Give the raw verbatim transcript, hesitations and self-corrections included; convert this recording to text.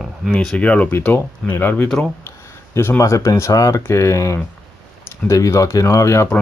Ni siquiera lo pitó, ni el árbitro. Y eso me hace pensar que debido a que no había